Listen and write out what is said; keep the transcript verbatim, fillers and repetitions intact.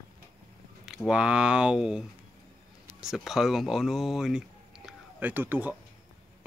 វ៉ាវសភៅបងប្អូនអើយនេះហើយទូទូ។